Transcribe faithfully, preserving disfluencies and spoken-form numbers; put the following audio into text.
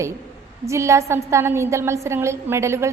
ജില്ലാ, സംസ്ഥാന നീന്തൽ മത്സരങ്ങളിൽ മെഡലുകൾ.